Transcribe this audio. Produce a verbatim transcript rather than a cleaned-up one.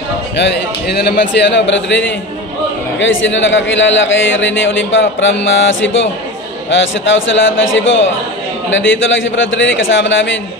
Yan, ito naman si ano, Brad Rene. Guys, sino nakakilala kay Rene Olimpa from uh, Cebu? Uh, shout out sa lahat ng Cebu. Nandito lang si Brad Rene kasama namin.